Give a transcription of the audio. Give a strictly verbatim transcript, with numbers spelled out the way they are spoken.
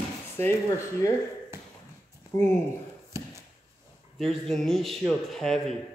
Say we're here, boom. There's the knee shield heavy.